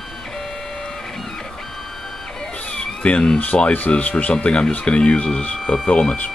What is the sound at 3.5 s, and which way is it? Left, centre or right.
Speech, left.